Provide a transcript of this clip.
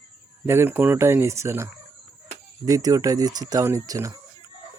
দেখেন কোনোটাই নিচ্ছে না, দ্বিতীয়টাই দিচ্ছি তাও নিচ্ছে না।